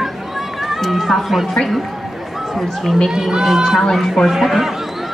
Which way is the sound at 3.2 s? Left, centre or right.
Centre.